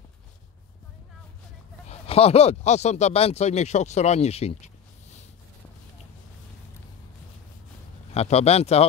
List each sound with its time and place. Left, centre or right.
1.9 s speech: left
8.1 s speech: left